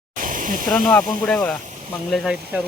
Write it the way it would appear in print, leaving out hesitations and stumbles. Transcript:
मित्रांनो, आपण कुठे आहे बघा, बंगले साईडच्या.